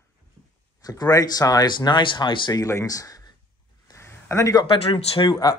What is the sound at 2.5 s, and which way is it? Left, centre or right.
Speech, left.